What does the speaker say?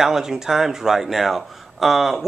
Challenging times right now.